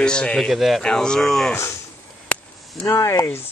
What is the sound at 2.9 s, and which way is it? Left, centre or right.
Speech, left.